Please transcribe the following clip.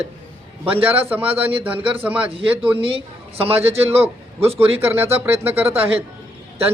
बंजारा समाज आणि धनगर समाज हे दोन्ही समाजाचे लोक घुसखोरी करण्याचा प्रयत्न करत आहेत.